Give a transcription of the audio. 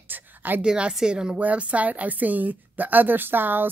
I did not see it on the website. I seen the other styles.